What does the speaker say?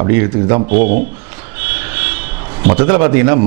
அப்படியே இழுத்துக்கிட்டு தான் போகும். மொத்தத்தில் பார்த்தீங்கன்னா.